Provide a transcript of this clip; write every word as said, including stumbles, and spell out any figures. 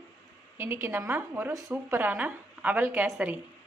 இன்றைக்கி நம்ம ஒரு சூப்பரான அவல் கேசரி.